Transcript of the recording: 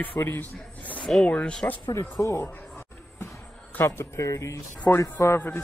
For these fours, that's pretty cool. Caught the pair of these. 45 for these.